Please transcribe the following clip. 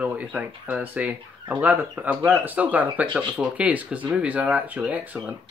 Know what you think. And I say, I'm still glad I picked up the 4Ks because the movies are actually excellent.